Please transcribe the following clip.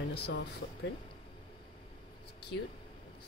Dinosaur footprint. It's cute.